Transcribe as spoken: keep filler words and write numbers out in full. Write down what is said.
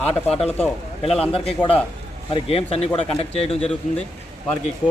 ఆటపాటలతో పిల్లలందరికీ కూడా మరి గేమ్స్ అన్నీ కూడా కండక్ట్ చేయడం జరుగుతుంది. వారికి.